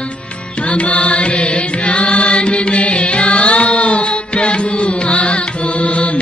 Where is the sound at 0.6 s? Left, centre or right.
Left.